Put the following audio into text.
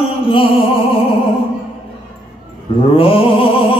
Lord.